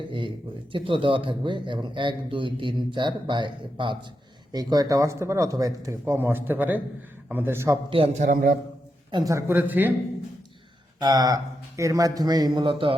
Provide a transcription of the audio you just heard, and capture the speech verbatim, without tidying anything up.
এই চিত্র দেওয়া থাকবে এবং এক, দুই, তিন, চার বা পাঁচ, এই কয়টাও আসতে পারে অথবা এর থেকে কমও আসতে পারে। আমাদের সবটি অ্যান্সার আমরা অ্যান্সার করেছি। এর মাধ্যমে মূলত।